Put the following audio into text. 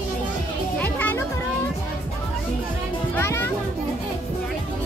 Hello करो।